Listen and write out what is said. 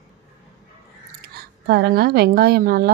பாருங்கள், வெங்காயம் நல்லா